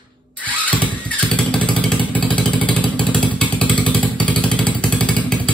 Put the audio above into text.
(no speech)